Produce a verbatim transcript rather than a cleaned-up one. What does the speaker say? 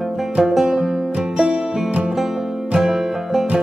(no speech)